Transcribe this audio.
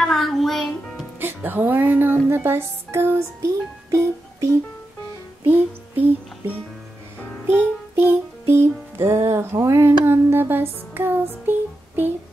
The horn on the bus goes beep, beep, beep, beep, beep, beep, beep, beep, beep. The horn on the bus goes beep, beep,